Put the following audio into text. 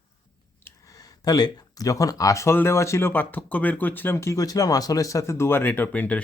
তাহলে যখন আসল দেওয়া ছিল, পার্থক্য বের করছিলাম, কী করছিলাম? আসলের সাথে দুবার rate of interest.